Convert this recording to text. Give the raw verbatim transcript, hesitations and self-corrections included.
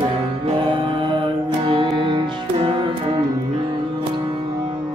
Vishwam.